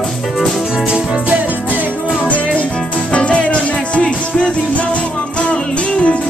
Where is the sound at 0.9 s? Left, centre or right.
Right.